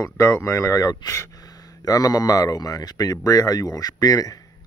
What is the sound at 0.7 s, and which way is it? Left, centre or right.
Speech, left.